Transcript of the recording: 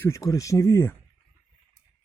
Чуть коричневіє.